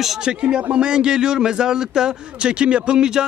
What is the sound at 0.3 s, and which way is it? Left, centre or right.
A man's voice, centre.